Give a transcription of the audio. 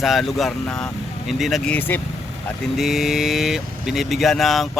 Sa lugar na hindi nag-iisip at hindi binibigyan ng